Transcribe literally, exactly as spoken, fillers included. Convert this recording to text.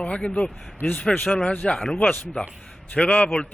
확인도 inspection을 하지 않은 것 같습니다. 제가 볼.